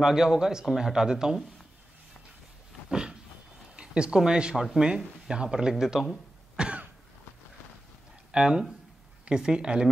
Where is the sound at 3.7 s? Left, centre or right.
Centre.